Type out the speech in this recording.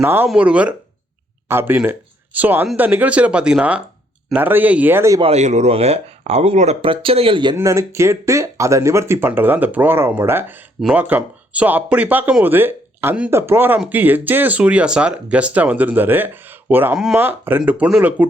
நாம் ஒருவர் அப்படின்னு. ஸோ அந்த நிகழ்ச்சியில் பார்த்தீங்கன்னா நிறைய ஏழை வாழைகள் வருவாங்க. அவங்களோட பிரச்சனைகள் என்னன்னு கேட்டு அதை நிவர்த்தி பண்ணுறது தான் அந்த ப்ரோக்ராமோட நோக்கம். ஸோ அப்படி பார்க்கும்போது அந்த ப்ரோக்ராமுக்கு எஸ்ஜே சூர்யா சார் கெஸ்ட்டாக வந்திருந்தார். ஒரு அம்மா ரெண்டு பொண்ணுகளை கூட்டி.